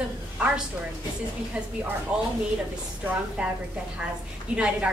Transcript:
Of our story. This is because we are all made of this strong fabric that has united our